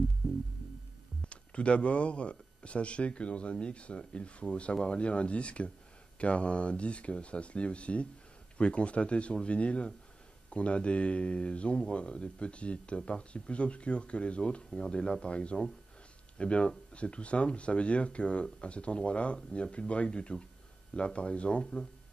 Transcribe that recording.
Tout d'abord, sachez que dans un mix, il faut savoir lire un disque, car un disque, ça se lit aussi. Vous pouvez constater sur le vinyle qu'on a des ombres, des petites parties plus obscures que les autres. Regardez là par exemple. Eh bien, c'est tout simple, ça veut dire qu'à cet endroit-là, il n'y a plus de break du tout. Là par exemple,